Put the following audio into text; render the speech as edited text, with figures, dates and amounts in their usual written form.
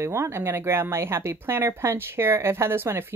We want. I'm going to grab my Happy Planner punch here. I've had this one a few